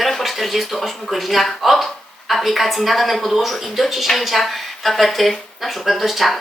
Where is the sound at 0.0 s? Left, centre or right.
Centre.